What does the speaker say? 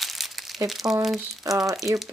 Headphones,